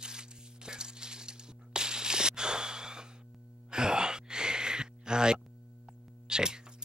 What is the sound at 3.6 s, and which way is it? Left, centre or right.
Sigh, centre.